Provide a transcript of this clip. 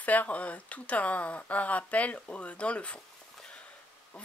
Faire tout un rappel dans le fond.